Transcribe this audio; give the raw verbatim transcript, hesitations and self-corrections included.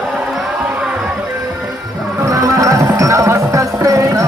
నమస్తస్తే.